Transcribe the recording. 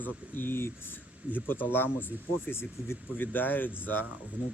І гіпоталамус, гіпофіз, які відповідають за внутрішню.